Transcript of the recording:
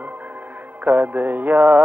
கதையா.